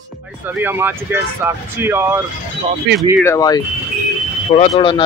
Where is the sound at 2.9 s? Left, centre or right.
Right.